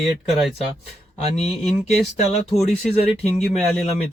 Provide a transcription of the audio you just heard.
Create करायचा आणि in case त्याला थोडीशी जरी ठिणगी मिळाली ना.